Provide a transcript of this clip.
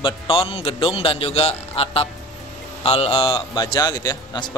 Beton, gedung, dan juga atap baja gitu ya. Nah,